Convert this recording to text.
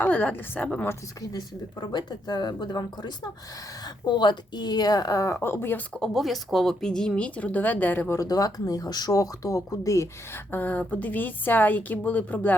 Да, для себе, можете скріни собі поробити, це буде вам корисно. От, і обов'язково підійміть родове дерево, родова книга, що, хто, куди. Подивіться, які були проблеми.